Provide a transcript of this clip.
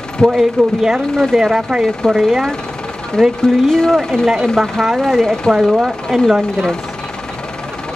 Por el gobierno de Rafael Correa, recluido en la Embajada de Ecuador en Londres.